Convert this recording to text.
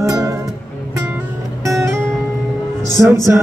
Sometimes.